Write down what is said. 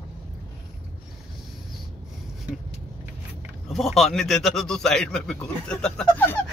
वो हॉर्न नहीं देता तो तू साइड में भी घूम देता ना।